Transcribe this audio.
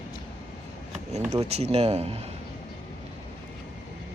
Indochina.